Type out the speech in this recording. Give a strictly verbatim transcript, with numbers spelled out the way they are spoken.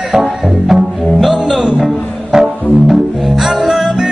No, no. I love it.